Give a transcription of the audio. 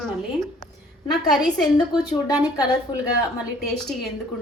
మళ్ళీ నా కర్రీస్ ఎందుకు చూడడానికి కలర్ఫుల్గా మళ్ళీ టేస్టీగా ఎందుకు?